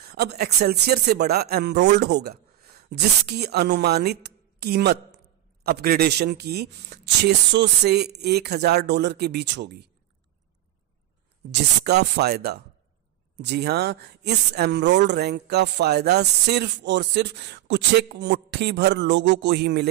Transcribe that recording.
अब एक्सेल्सियर से बड़ा एमराल्ड होगा, जिसकी अनुमानित कीमत अपग्रेडेशन की 600 से $1000 के बीच होगी, जिसका फायदा, जी हां, इस एमराल्ड रैंक का फायदा सिर्फ और सिर्फ कुछ एक मुट्ठी भर लोगों को ही मिलेगा।